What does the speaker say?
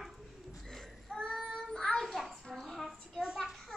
I guess we'll have to go back home.